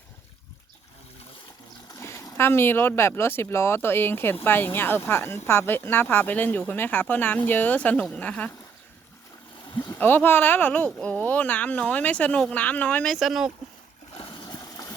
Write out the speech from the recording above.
ถ้ามีรถแบบรถ10 ล้อตัวเองเข็นไปอย่างเงี้ยเออพาไปน่าพาไปเล่นอยู่คุณแม่คะเพราะน้ำเยอะสนุกนะคะ โอ้พอแล้วเหรอลูก โอ้น้ำน้อยไม่สนุก น้ำน้อยไม่สนุก